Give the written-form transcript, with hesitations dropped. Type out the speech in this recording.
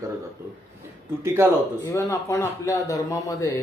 जातो, तू टीका लावतोस. इव्हन आपण आपल्या धर्मामध्ये.